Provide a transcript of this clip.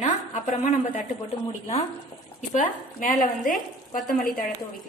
அப்புறமா நம்ம தட்டு போட்டு மூடிக்கலாம். இப்போ மேலே வந்து கொத்தமல்லி தழை தூவிக்கலாம்.